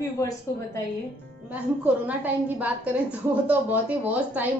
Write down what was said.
Viewers को बताइए। Ma'am, corona time की बात करें तो वो तो बहुत ही वर्स्ट टाइम।